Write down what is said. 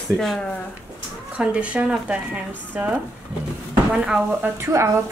The condition of the hamster, 1 hour, 2 hour.